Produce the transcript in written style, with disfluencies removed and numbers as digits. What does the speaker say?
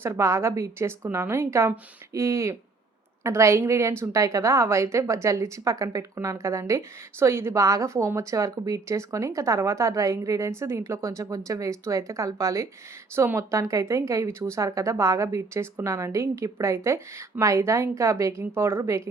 ఒకసారి బాగా బీట్ చేసుకున్నాను. ఇంకా ఈ డ్రై ఇంగ్రీడియెంట్స్ ఉంటాయి కదా! అవైతే జల్లిచ్చి పక్కన పెట్టుకున్నాను కదండీ. సో, ఇది బాగా ఫోమ్ వచ్చే వరకు బీట్ చేసుకొని, ఇంకా తర్వాత ఆ డ్రై ఇంగ్రీడియెంట్స్ దీంట్లో కొంచెం కొంచెం వేస్తూ అయితే కలపాలి. సో, మొత్తానికైతే ఇంకా ఇవి చూసారు కదా! బాగా బీట్ చేసుకున్నానండి. ఇంక ఇప్పుడైతే మైదా ఇంకా baking powder, baking